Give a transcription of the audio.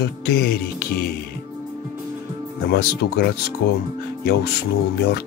Эзотерики. На мосту городском я уснул мертвым.